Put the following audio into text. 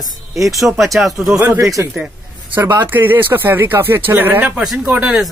150। तो दोस्तों देख सकते हैं। सर बात करी जाए इसका फैब्रिक काफी अच्छा लग रहा है, 100% कॉटन है।